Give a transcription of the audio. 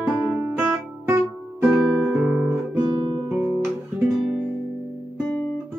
(no speech)